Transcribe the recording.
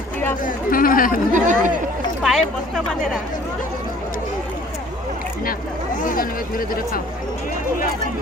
পায়ে বস্তা বাঁধে না। না, দুজনে ধরে ধরে খাও।